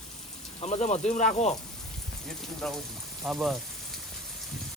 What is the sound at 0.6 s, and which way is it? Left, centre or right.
Speech, left.